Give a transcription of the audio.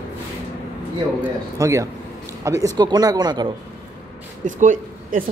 ये हो गया। हो गया। अभी इसको कोना कोना करो, इसको ऐसे।